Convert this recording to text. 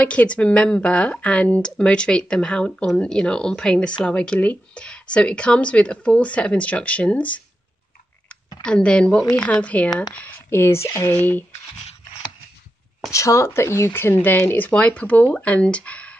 My kids remember and motivate them how on, you know, on praying the Salaah regularly. So it comes with a full set of instructions. And then what we have here is a chart that you can then, it's wipeable, and